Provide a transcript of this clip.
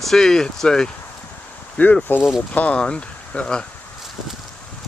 See, it's a beautiful little pond.